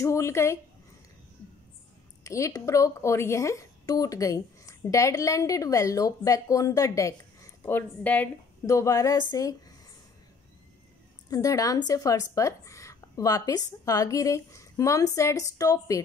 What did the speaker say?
झूल गए। It broke, और यह टूट गई। Dad landed wallop back on the deck, और डैड दोबारा से धड़ाम से फर्श पर वापस आ गिरे। Mum said stop it.